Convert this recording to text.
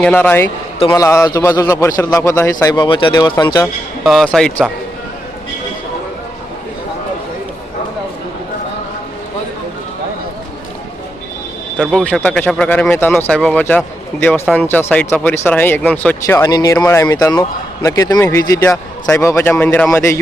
घेणार आहे. तुम्हाला आजूबाजूचा परिसर दाखवत आहे साईबाबाच्या देवस्थानच्या साईडचा. तर बघू शकता कशा प्रकारे मित्रांनो साईबाबाच्या देवस्थानच्या साईडचा परिसर आहे, एकदम स्वच्छ आणि निर्मळ आहे मित्रांनो. नक्की तुम्ही व्हिजिट द्या साईबाबाच्या मंदिरामध्ये.